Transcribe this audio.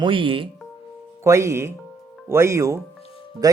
ಮುಯ್ಯಿ, ಕೊಯ್ಯಿ, ಒಯ್ಯು.